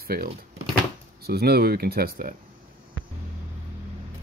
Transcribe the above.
Failed. So there's another way we can test that.